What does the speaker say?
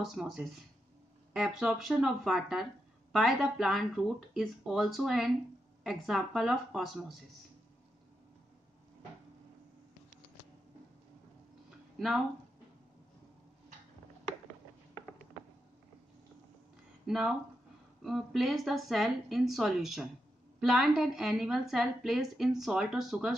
Osmosis. Absorption of water by the plant root is also an example of osmosis. Now place the cell in solution. Plant and animal cell placed in salt or sugar